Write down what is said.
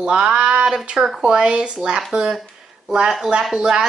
Lot of turquoise, lapis.